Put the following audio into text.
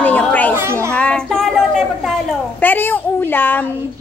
Yung price nyo, ha? Pagtalo, tayo pagtalo. Pero yung ulam,